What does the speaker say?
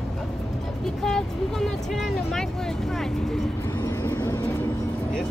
Because we're gonna turn on the microwave try. Yes.